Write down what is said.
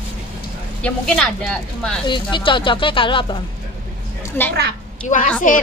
Ya mungkin ada, cuma iki cocoknya kalau apa? Nek Urap. Iwak asin.